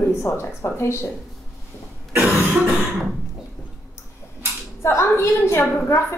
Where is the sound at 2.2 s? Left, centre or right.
Right.